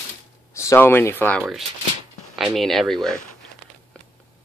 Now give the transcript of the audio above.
So many flowers. I mean, everywhere.